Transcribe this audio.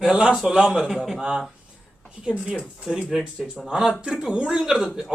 இதெல்லாம் சொல்லாம இருந்தாருன்னா he can be a very great statesman. ஆனா திருப்பி ஊழல்ங்கிறது இருக்கு.